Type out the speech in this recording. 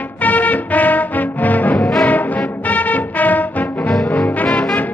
(no speech)